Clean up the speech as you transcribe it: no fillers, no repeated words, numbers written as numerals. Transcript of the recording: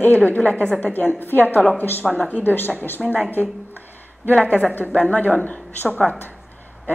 Élő gyülekezet, egy ilyen fiatalok is vannak, idősek és mindenki. Gyülekezetükben nagyon sokat